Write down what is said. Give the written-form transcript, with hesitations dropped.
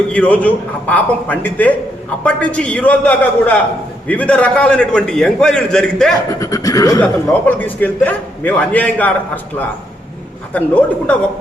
ఈరోజు ఆ పాపం పండితే అప్పటి నుంచి ఈ రోజు దాకా కూడా వివిధ రకాలైనటువంటి ఎంక్వైరీలు జరిగితే ఈరోజు అతను లోపల తీసుకెళ్తే మేము అన్యాయంగా అరెస్ట్లా? అతని నోటికుండా ఒక్క